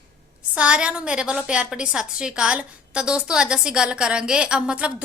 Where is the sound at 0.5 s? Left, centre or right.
Right.